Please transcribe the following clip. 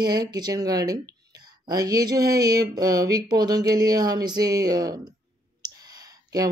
है kitchen gardening. ये जो है ये वीक पौधों के लिए हम इसे क्या।